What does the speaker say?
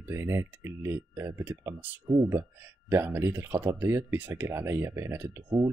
البيانات اللي بتبقى مصحوبة بعملية الخطر ديت، بيسجل عليا بيانات الدخول.